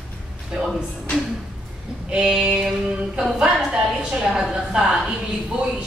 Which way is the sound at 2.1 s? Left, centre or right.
Centre.